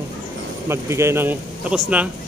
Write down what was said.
Magbigay ng tapos na.